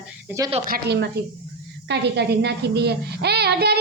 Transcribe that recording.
જો તો ખાટલીમાંથી કાઢી કાઢી નાખી દઈએ. એ અડારી.